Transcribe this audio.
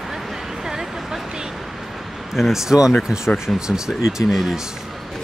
And it's still under construction since the 1880s.